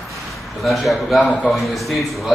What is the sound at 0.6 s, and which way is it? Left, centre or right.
Speech, centre.